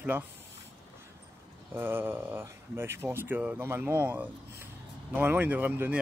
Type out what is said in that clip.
Là. Mais je pense que normalement, il devrait me donner.